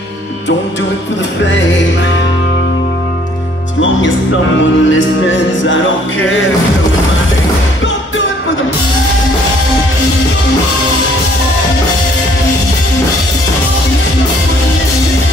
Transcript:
Don't do it for the fame. As long as someone listens, I don't care if you know my name. Don't do it for the money.